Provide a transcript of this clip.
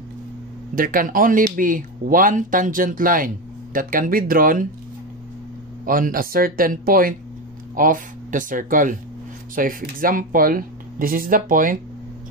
There can only be one tangent line that can be drawn on a certain point of the circle. So if example, this is the point.